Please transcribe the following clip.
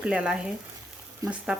फुटलेला आहे मस्त.